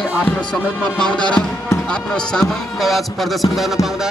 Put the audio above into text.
आफ्नो समेटमा पाउँदा र आफ्नो सामूहिक कवाज प्रदर्शन गर्न पाउँदा।